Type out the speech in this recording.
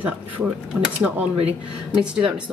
That before when it's not on, really. I need to do that when it's not.